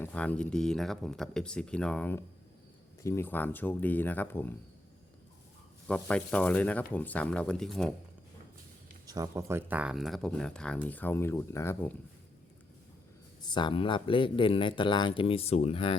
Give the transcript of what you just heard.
ความยินดีนะครับผมกับ FC พี่น้อง ที่มีความโชคดีนะครับผม ก็ไปต่อเลยนะครับผมสำหรับวันที่ 6 ชอบก็ค่อยตามนะครับผมแนวทางมีเข้ามีหลุดนะครับผม สำหรับเลขเด่นในตารางจะมี 0 5